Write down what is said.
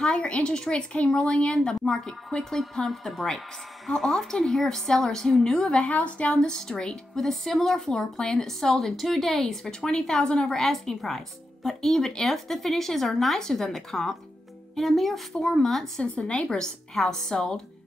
Higher interest rates came rolling in, the market quickly pumped the brakes. I'll often hear of sellers who knew of a house down the street with a similar floor plan that sold in 2 days for $20,000 over asking price. But even if the finishes are nicer than the comp, in a mere 4 months since the neighbor's house sold,